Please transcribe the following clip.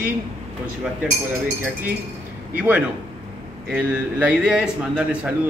Con Sebastián Colavecchia aquí. Y bueno, la idea es mandarle saludos.